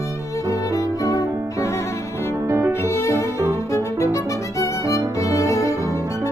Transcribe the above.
(no speech)